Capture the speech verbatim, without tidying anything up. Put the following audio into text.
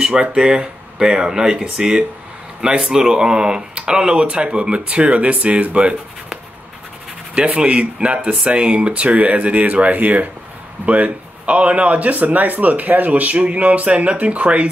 Right there, bam, now you can see it. Nice little, um, I don't know what type of material this is, but definitely not the same material as it is right here. But all in all, just a nice little casual shoe, you know what I'm saying? Nothing crazy.